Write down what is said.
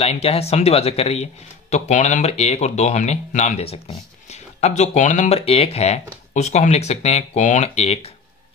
Line क्या है, समद्विभाजक कर रही है, तो कोण नंबर 1 और 2 हमने नाम दे सकते हैं। अब जो कोण नंबर 1 है उसको हम लिख सकते हैं कोण 1।